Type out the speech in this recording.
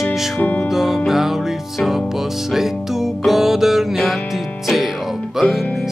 Hudo mravljico po svetu godrnjati C, obrni.